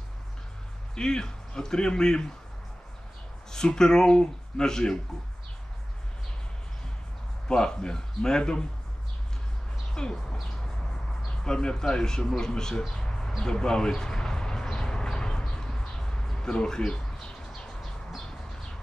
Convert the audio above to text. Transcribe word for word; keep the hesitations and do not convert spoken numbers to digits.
І отримуємо суперову наживку. Пахне медом. Ну, пам'ятаю, що можна ще додати трохи.